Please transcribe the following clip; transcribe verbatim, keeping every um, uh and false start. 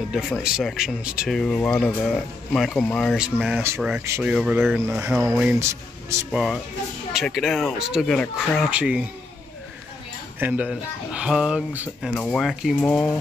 The different sections too. A lot of the Michael Myers masks were actually over there in the Halloween spot. Check it out. Still got a Crouchy and a Hugs and a Wacky Mole.